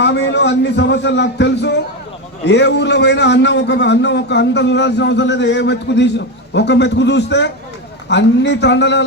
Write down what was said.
హామీలు, అన్ని సమస్యలు నాకు తెలుసు. ఏ ఊర్లో పోయినా అన్నం ఒక అంత చూడాల్సిన అవసరం లేదు. ఏ మెతుకు తీసి ఒక మెతుకు చూస్తే అన్ని తండల.